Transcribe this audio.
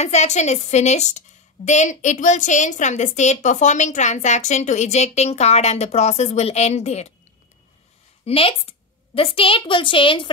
Transaction is finished, then it will change from the state performing transaction to ejecting card and the process will end there. Next, the state will change.